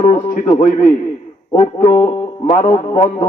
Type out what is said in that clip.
অনুষ্ঠিত হইবে। উক্ত মানববন্ধন।